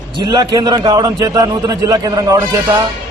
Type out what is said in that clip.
జిల్లా కేంద్రం కావడం చేత, నూతన జిల్లా కేంద్రం కావడం చేత.